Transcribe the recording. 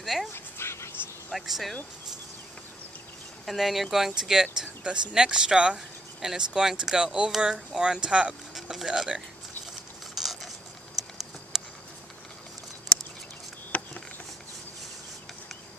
There, like so. And then you're going to get this next straw, and it's going to go over or on top of the other.